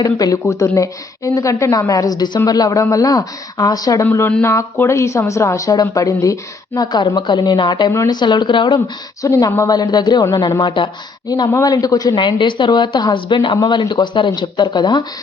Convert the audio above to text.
పెళ్లి కూతుర్నే. ఎందుకంటే నా మ్యారేజ్ డిసెంబర్లో అవడం వల్ల ఆషాఢంలో నాకు కూడా ఈ సంవత్సరం ఆషాఢం పడింది. నా కర్మకలి నేను ఆ టైంలోనే సెలవులకి రావడం. సో నేను అమ్మ వాళ్ళ ఇంటి దగ్గరే ఉన్నాను అనమాట. నేను అమ్మ వాళ్ళ ఇంటికి వచ్చి 9 డేస్ తర్వాత హస్బెండ్ అమ్మ వాళ్ళ ఇంటికి వస్తారని చెప్తారు కదా.